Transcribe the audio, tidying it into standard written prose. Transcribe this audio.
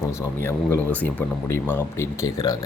சுவாமி, அவங்கள வசியம் பண்ண முடியுமா அப்படின்னு கேட்குறாங்க.